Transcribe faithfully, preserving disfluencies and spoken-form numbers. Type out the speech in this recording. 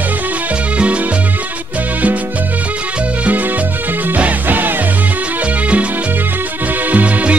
(no speech)